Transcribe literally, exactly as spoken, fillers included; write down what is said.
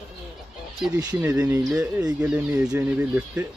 Bir işi nedeniyle e, gelemeyeceğini belirtti.